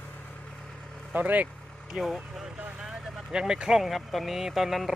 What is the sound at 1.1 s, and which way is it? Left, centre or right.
Speech, right.